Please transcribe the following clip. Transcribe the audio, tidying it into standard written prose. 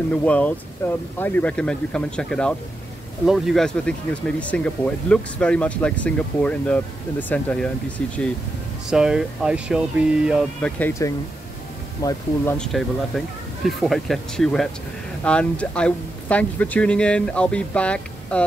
In the world. Highly recommend you come and check it out. A lot of you guys were thinking it was maybe Singapore. It looks very much like Singapore in the center here in BCG. So I shall be vacating my pool lunch table, I think, before I get too wet. And I thank you for tuning in. I'll be back.